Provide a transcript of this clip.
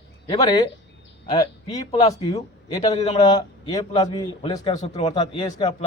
এবারে P plus Q, এটাকে যদি আমরা A plus B whole square সূত্র, অর্থাৎ এ স্কোয়ার।